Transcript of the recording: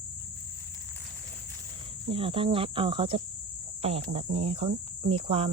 เนี่ยค่ะถ้างัดเอาเขาจะ แตกแบบนี้เขามีความ